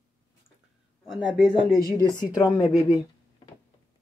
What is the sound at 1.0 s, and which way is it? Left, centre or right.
Speech, centre.